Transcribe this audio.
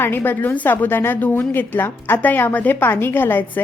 पाणी बदलून साबुदाणा धुवून घेतला. आता यामध्ये पाणी घालायचंय.